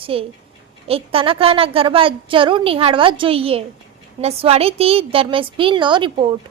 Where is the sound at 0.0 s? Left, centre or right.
Right.